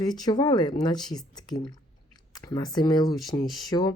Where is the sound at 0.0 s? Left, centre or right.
Centre.